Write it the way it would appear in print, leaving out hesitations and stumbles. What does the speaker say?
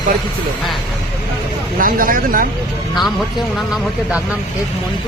বাড়ি ছিল? হ্যাঁ। নাম জানা গেছে? নাম? নাম হচ্ছে, ওনার নাম হচ্ছে ডাকনাম শেখ মন্টু।